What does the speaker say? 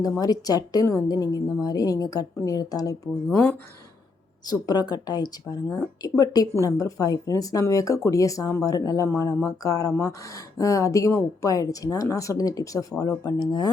இந்த மாதிரி சட்டுன்னு வந்து நீங்கள் இந்த மாதிரி நீங்கள் கட் பண்ணி எடுத்தாலே போதும். சூப்பராக கட் ஆகிடுச்சு பாருங்கள். இப்போ tip number 5 friends, நம்ம வைக்கக்கூடிய சாம்பார் நல்லா மணமாக காரமாக அதிகமாக உப்பாயிடுச்சுன்னா நான் சொல்கிற இந்த டிப்ஸை ஃபாலோ பண்ணுங்கள்.